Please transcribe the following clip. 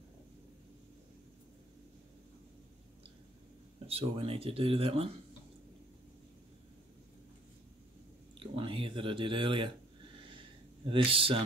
That's all we need to do to that one. Got one here that I did earlier. This